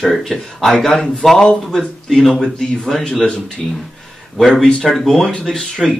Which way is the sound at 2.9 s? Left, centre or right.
Centre.